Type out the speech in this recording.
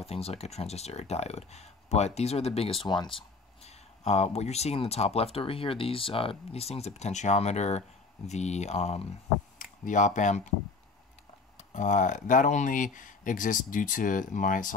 Things like a transistor or diode. But these are the biggest ones. What you're seeing in the top left over here, these things, the potentiometer, the op-amp, that only exists due to my